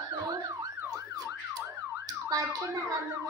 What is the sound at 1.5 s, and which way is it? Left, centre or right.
Emergency vehicle, right.